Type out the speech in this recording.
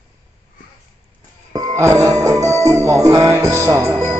A lên 1 2 6.